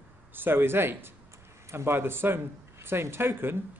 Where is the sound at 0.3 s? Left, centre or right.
Right.